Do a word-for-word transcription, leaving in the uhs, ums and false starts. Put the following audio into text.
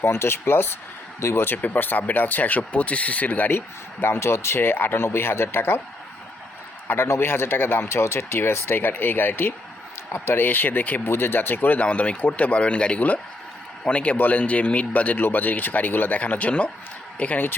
পঞ্চাশ প্লাস, দুই বছর পেপার আপডেট আছে, একশো পঁচিশ সিসির গাড়ি, দাম চাওয়া হচ্ছে আটানব্বই হাজার টাকা। আটানব্বই হাজার টাকা দাম চাওয়া হচ্ছে টিভিএস স্ট্রাইকার এই গাড়িটি। আপনারা এসে দেখে বুঝে যাচাই করে দামাদামি করতে পারবেন গাড়িগুলো। অনেকে বলেন যে mid budget, low budget কিছু গাড়িগুলো দেখানোর জন্য। এখানে কিছু।